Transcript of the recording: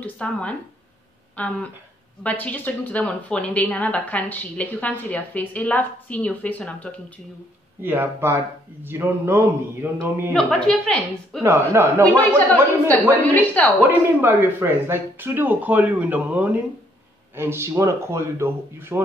To someone, but you're just talking to them on phone and they're in another country. Like, you can't see their face. I love seeing your face when I'm talking to you. Yeah, but you don't know me. You don't know me. No, but we're friends. No. We know each other on Instagram. You reached out. What do you mean by we're friends? Like, Trudy will call you in the morning, and she wanna call you.